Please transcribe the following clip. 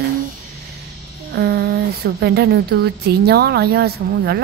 xub pes nrog nws tus txiv nyob los yog xub mus yuav.